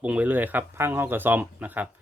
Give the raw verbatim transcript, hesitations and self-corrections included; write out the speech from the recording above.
ปรุงไว้เรื่อยครับพังเฮาก็ซ่อมนะครับ